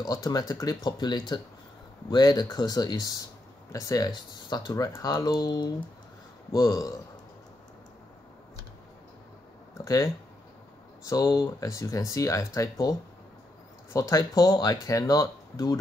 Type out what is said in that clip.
Automatically populated where the cursor is. Let's say I start to write hello world. Okay, so as you can see, I have typo. For typo, I cannot do